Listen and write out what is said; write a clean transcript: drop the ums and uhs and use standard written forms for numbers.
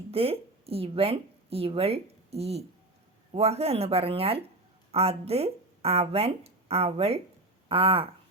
ഇത്, ഇവൻ, ഇവൾ, ഈ. വഹ് എന്ന് പറഞ്ഞാൽ അത്, അവൻ, അവൾ, ആ.